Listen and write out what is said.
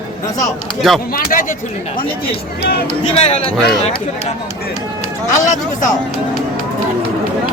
যাও। যাও। হয়ে গেল। আল্লাহ দিবে, যাও।